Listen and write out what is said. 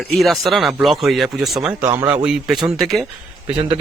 এই রাস্তাটা না ব্লক হয়ে যায় পুজোর সময়, তো আমরা ওই পেছন থেকে।